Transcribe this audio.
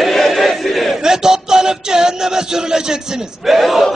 Ve toplanıp cehenneme sürüleceksiniz.